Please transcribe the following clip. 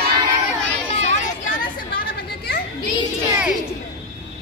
11:30 से 12 बजे के बीच में।